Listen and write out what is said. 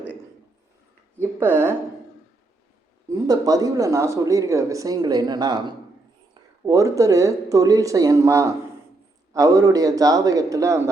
இப்போ இந்த பதிவில் நான் சொல்லியிருக்கிற விஷயங்கள் என்னென்னா, ஒருத்தர் தொழில் செய்யணுமா, அவருடைய ஜாதகத்தில் அந்த